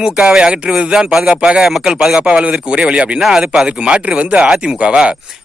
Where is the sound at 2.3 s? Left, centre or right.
Right.